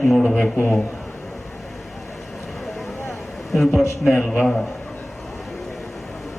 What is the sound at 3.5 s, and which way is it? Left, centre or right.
Speech, centre.